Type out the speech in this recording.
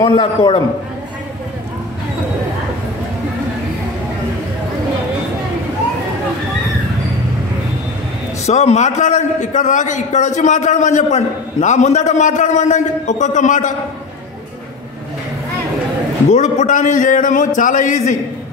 Phone లాక్కోవడం. So మాట్లాడండి, ఇక్కడ రాక ఇక్కడ వచ్చి మాట్లాడమని చెప్పండి, నా ముందట మాట్లాడమండి ఒక్కొక్క మాట. గూడు పుటానీలు చేయడము చాలా ఈజీ.